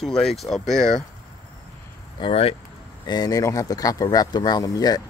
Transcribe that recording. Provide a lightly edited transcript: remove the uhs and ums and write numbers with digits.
Two legs are bare, all right, and they don't have the copper wrapped around them yet.